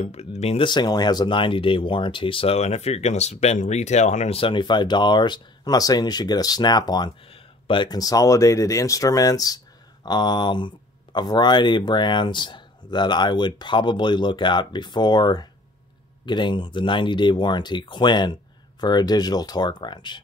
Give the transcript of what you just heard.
I mean, this thing only has a 90-day warranty. So, and if you're going to spend retail $175, I'm not saying you should get a Snap-on, but Consolidated Instruments, a variety of brands that I would probably look at before getting the 90-day warranty Quinn for a digital torque wrench.